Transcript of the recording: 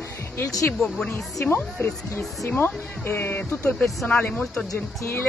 Il cibo buonissimo, freschissimo, tutto il personale molto gentile.